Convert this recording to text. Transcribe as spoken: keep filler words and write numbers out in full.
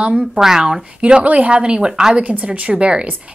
Brown. You don't really have any what I would consider true berries.